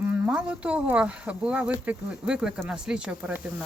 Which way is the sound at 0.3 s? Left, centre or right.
Centre.